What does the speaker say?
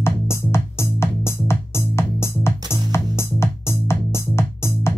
(no speech)